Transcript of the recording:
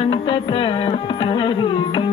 ಸಂತತ.